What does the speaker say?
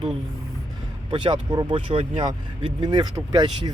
З початку робочого дня відмінив штук 5-6.